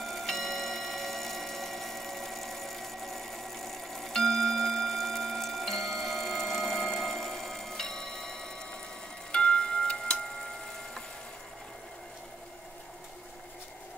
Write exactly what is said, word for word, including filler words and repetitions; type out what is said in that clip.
(no speech)